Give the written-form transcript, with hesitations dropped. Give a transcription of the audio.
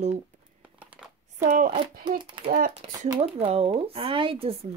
Loop. So I picked up two of those. I just